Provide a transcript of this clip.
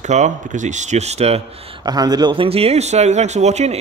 car because it's just a handy little thing to use. So thanks for watching.